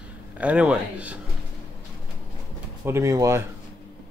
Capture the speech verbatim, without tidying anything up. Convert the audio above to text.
Anyways. What do you mean why?